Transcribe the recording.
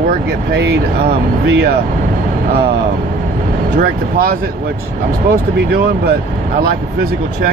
Work, get paid via direct deposit, which I'm supposed to be doing, but I like a physical check.